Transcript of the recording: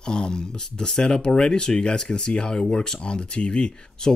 the setup already so you guys can see how it works on the TV. So